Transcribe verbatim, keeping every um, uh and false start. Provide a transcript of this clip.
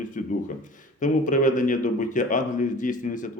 Духа. Тому приведення до буття ангелів здійснюється.